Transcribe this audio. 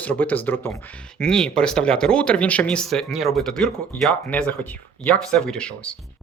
Робити з дротом. Ні переставляти роутер в інше місце, ні робити дирку я не захотів. Як все вирішилось?